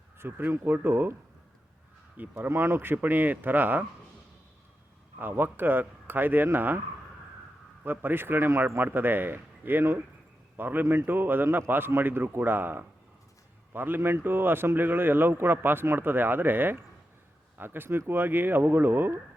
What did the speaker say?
Supreme court ಈ ಪರಮಾಣು ಕ್ಷಿಪಣಿ ಥರ ಆ ವಕ್ಫ್ ಕಾಯ್ದೆಯನ್ನು ಪರಿಷ್ಕರಣೆ ಮಾಡ್ತದೆ. ಏನು ಪಾರ್ಲಿಮೆಂಟು ಅದನ್ನು ಪಾಸ್ ಮಾಡಿದರೂ ಕೂಡ, ಪಾರ್ಲಿಮೆಂಟು, ಅಸೆಂಬ್ಲಿಗಳು ಎಲ್ಲವೂ ಕೂಡ ಪಾಸ್ ಮಾಡ್ತದೆ. ಆದರೆ ಆಕಸ್ಮಿಕವಾಗಿ ಅವುಗಳು.